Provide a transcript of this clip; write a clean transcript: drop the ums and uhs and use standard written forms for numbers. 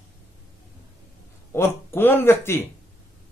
और कौन व्यक्ति।